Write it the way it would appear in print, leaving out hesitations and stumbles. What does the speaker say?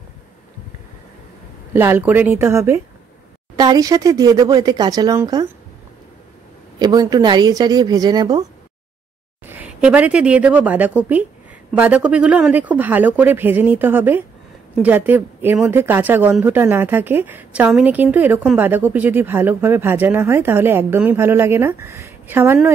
লাল করে নিতে হবে। তারই সাথে দিয়ে দেবো এতে কাঁচা লঙ্কা এবং একটু নাড়িয়ে চাড়িয়ে ভেজে নেব। এবার এতে দিয়ে দেবো বাঁধাকপি। বাঁধাকপিগুলো আমাদের খুব ভালো করে ভেজে নিতে হবে যাতে এর মধ্যে কাঁচা গন্ধটা না থাকে। চাউমিনে কিন্তু এরকম বাঁধাকপি যদি ভালোভাবে ভাজা না হয় তাহলে একদমই ভালো লাগে না। সামান্য।